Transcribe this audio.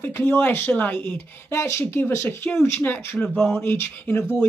Isolated. That should give us a huge natural advantage in avoiding